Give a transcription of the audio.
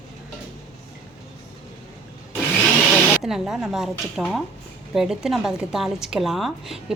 எல்லாத்தையும் நல்லா நம்ம அரைச்சிட்டோம். இப்போ எடுத்து நம்ம அதுக்கு தாளிச்சிக்கலாம்.